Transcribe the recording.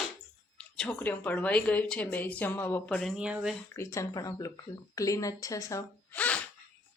છોકરીઓ પણ વહી ગયું છે, બે જમવા બપોરે નહીં આવે. કિચન પણ આપણું ક્લીન જ છે સાવ.